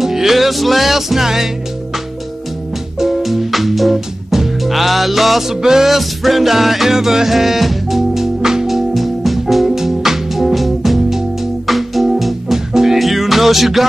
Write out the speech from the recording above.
Yes, last night I lost the best friend I ever had. You know she gone.